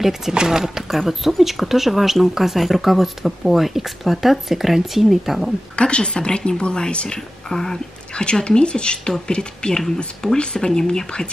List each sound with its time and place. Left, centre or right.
0.5 s speech: centre
0.8 s speech: centre
5.8 s a woman's voice: left
7.2 s speech: centre
8.1 s speech: left